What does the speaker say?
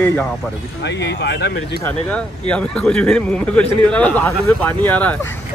यहाँ पर भी। भाई यही फायदा मिर्ची खाने का कि हमें कुछ भी नहीं, मुंह में कुछ नहीं हो रहा, बस आंखों से पानी आ रहा है।